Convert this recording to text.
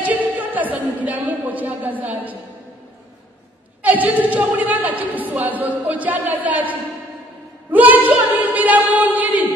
Ekintu ky'otasanyukiramu okyagaza ki? Ekintu ky'owulira nga kikuswaza okyagaza ki? Lwaki olimbira mu njiri?